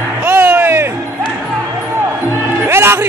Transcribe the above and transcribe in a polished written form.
Όι! Έλα.